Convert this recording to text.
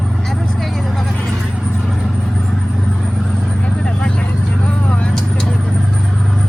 அருள் ஸ்டேடியத்துக்கு பக்கத்துல. எங்கடா? ஓ, அருள் ஸ்டேடியத்துக்கு.